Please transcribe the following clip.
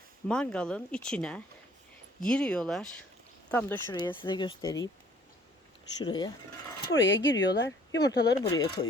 Mangalın içine giriyorlar. Tam da şuraya size göstereyim. Şuraya. Buraya giriyorlar. Yumurtaları buraya koyuyorlar.